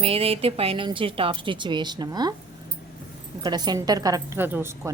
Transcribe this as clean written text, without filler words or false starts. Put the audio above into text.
ఏదైతే పైనుంచి top stitch వేసినామో ఇక్కడ సెంటర్ కరెక్ట్గా చూసుకొని.